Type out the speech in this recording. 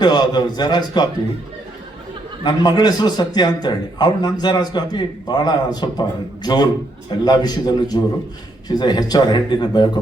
ಅದು xerox copy. ನನ್ನ ಮಗಳ ಹೆಸರು ಸತ್ಯ ಅಂತ ಹೇಳಿ. ಅವಳು ನನ್ನ ಜೆರಾಕ್ಸ್ ಕಾಪಿ. ಭಾಳ ಸ್ವಲ್ಪ ಜೋರು, ಎಲ್ಲ ವಿಷಯದಲ್ಲೂ ಜೋರು. She's a HR head in Biocon.